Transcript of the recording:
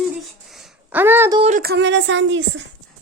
Ana doğru, kamera sende Yusuf.